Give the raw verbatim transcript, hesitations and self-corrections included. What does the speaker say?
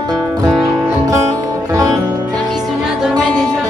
Aquí una tormenta.